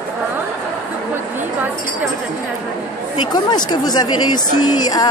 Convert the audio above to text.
Ce produit va Janine. Et comment est-ce que vous avez réussi à